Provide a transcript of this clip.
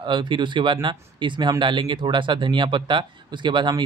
फिर उसके बाद ना इसमें हम डालेंगे थोड़ा सा धनिया पत्ता। उसके बाद हम।